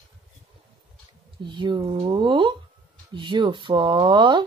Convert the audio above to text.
U, U for.